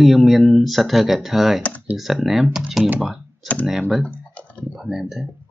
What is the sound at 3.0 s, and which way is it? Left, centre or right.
Computer keyboard, centre.